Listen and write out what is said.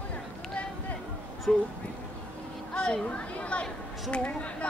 Su. Su. Su.